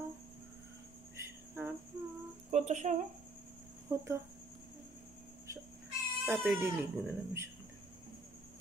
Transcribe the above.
Kuto siya, oh. Kuto. Saturday, ligo na naman siya.